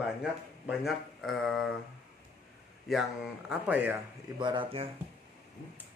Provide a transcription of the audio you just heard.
Banyak banyak yang apa ya ibaratnya.